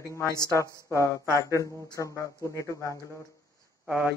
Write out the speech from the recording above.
My stuff packed and moved from Pune to Bangalore.